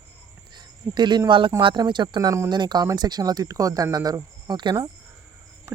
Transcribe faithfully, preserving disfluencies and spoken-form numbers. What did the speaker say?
తెలియని వాళ్ళకి మాత్రమే చెప్తున్నాను, ముందే నేను కామెంట్ సెక్షన్లో తిట్టుకోవద్దండి అందరూ, ఓకేనా?